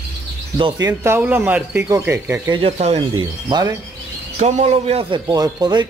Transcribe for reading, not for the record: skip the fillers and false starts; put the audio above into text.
200 aulas más el pico que es, que aquello está vendido, ¿vale? ¿Cómo lo voy a hacer? Pues podéis